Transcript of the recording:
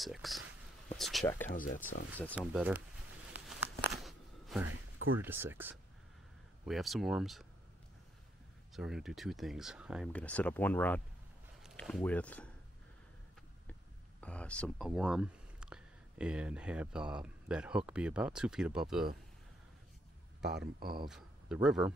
6. Let's check. How's that sound? Does that sound better? All right, 5:45. We have some worms. So we're going to do two things. I am going to set up one rod with a worm and have that hook be about 2 feet above the bottom of the river.